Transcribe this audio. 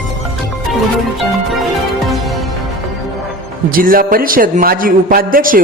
जिल्हा परिषद माजी उपाध्यक्ष.